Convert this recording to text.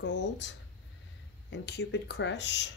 Gold and Cupid Crush.